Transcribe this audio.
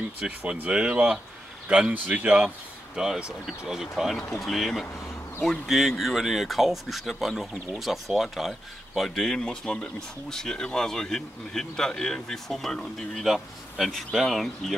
Sich von selber, ganz sicher, da gibt es also keine Probleme. Und gegenüber den gekauften Steppern noch ein großer Vorteil. Bei denen muss man mit dem Fuß hier immer so hinten hinter irgendwie fummeln und die wieder entsperren. Hier.